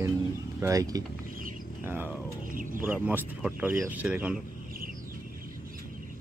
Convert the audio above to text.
ପୁରା ହେଇକି ଆଉ ପୁରା ମସ୍ତ ଫଟୋ ବି ଆସୁଛି, ଦେଖନ୍ତୁ।